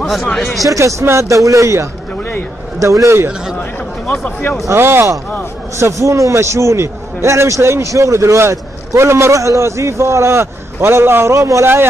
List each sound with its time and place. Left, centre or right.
0.0 s speech: centre
0.7 s speech: right
1.3 s speech: right
4.6 s a man's voice: right
5.8 s a man's voice: right